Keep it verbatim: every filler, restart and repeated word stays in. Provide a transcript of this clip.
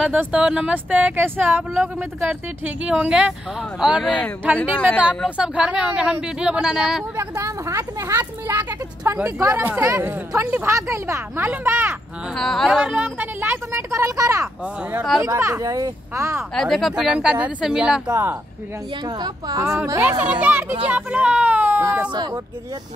दोस्तों नमस्ते, कैसे आप लोग? उम्मीद करती ठीक ही होंगे। और ठंडी में तो आप लोग सब घर में होंगे, हम वीडियो बनाना है। खूब एकदम हाथ में हाथ मिला के ठंडी गरम से ठंडी भाग गइल बा, मालूम बा। हाँ, और लोग तनी लाइक कमेंट करल करा, ठीक बा। हां देखो प्रियंका दीदी से मिला, प्रियंका ढेर सारा प्यार दीजिए आप लोग, सपोर्ट कीजिए।